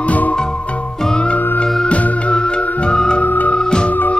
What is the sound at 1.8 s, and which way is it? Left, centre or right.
Music, left.